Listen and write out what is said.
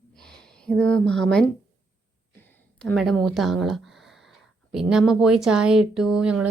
ഇത് മാമൻ, അമ്മയുടെ മൂത്ത ആങ്ങള. പിന്നെ അമ്മ പോയി ചായ ഇട്ടു. ഞങ്ങൾ.